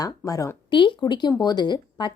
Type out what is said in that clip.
வரும். டீ குடிக்கும்போது.